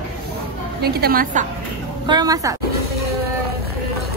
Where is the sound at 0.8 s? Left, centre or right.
Right.